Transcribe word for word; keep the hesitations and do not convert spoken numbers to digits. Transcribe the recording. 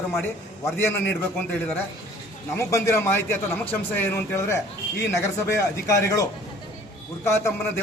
ಮಾಡಿ ವರದಿಯನ್ನು ನೀಡಬೇಕು ಅಂತ ಹೇಳಿದ್ದಾರೆ. ನಮಗೆ ಬಂದಿರೋ ಮಾಹಿತಿ ಅಥವಾ ನಮಗೆ ಸಂಶಯ ಏನು ಅಂತ ಹೇಳಿದ್ರೆ, ಈ ನಗರಸಭೆಯ ಅಧಿಕಾರಿಗಳು ಉರ್ಕಾತಮ್ಮನ.